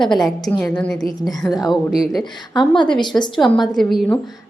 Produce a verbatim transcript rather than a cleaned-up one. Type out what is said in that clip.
Level acting ആയിരുന്നു നിധിന്റെ ആ ഓഡിയോയിൽ. അമ്മ അത് വിശ്വസിച്ചു, അമ്മ അതിൽ വീണു.